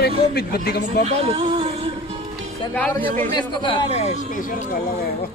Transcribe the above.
Eh, COVID, ba't di ka magbabalot? Saan ka rin pumesto ka? Special ka lang eh.